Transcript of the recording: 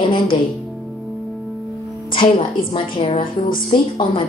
MND. Taylor is my carer who will speak on my